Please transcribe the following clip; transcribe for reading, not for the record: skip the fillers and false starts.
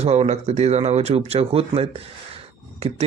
व्हावं लागतं, ते जनावरांचे उपचार होत नाहीत. कित्येक.